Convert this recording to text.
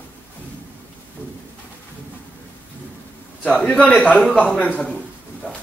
자, 일간에 다른 것과 한번 살펴봅니다.